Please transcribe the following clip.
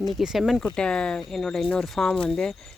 இன்றைக்கி செம்மன்குட்டை என்னோடய இன்னொரு ஃபார்ம் வந்து.